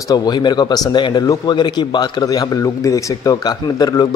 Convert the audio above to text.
दोस्तों वही मेरे को पसंद है। एंड लुक वगैरह की बात करें तो यहाँ पे लुक भी देख सकते हो, काफ़ी मतलब लुक।